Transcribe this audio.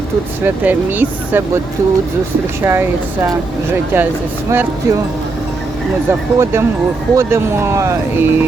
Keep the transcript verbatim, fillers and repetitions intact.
Тут святе місце, бо тут зустрічається життя зі смертю. Ми заходимо, виходимо і.